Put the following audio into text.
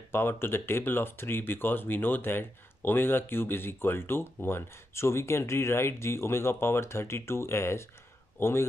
Power to the table of 3, because we know that omega cube is equal to 1. So we can rewrite the omega power 32 as omega.